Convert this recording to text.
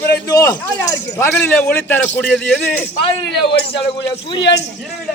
பகலிலே ஒளி தரக்கூடியது எது? பகலிலே ஒளி தரக்கூடிய சூரியன். இரவிலே.